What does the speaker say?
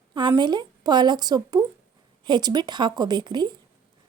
ಆಮೇಲೆ ಪಾಲಕ್ ಸೊಪ್ಪು ಹೆಚ್ಚಿಬಿಟ್ಟು ಹಾಕೋಬೇಕ್ರಿ.